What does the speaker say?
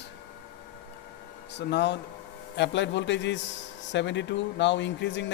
So now applied voltage is 72. Now increasing.